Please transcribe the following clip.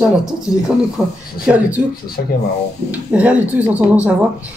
La tante, tu déconnes ou quoi? Rien du tout. C'est ça qui est marrant. Rien du tout, ils ont tendance à voir.